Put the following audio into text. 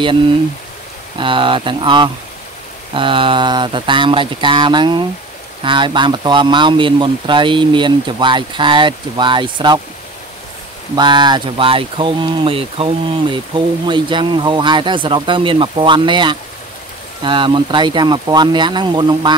នទាំងអស់ទៅតាមរជ្ជកាលហ្នឹងហើយបានបន្ទាប់មកមានមន្ត្រីមានចៅហ្វាយខេត្តចៅហ្វាយស្រុកបាទចៅហ្វាយឃុំមេឃុំមេភូមិអីចឹងហូហែទៅសរុបទៅមាន1000នាក់មន្ត្រីទាំង1000នាក់ហ្នឹងមុននឹងបាន។